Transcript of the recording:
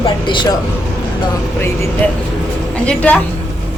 പട്ടിഷോ ഉണ്ടോ പ്രീതിന്റെ അഞ്ചിട്ടാ.